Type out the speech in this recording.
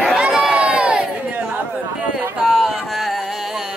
देता है।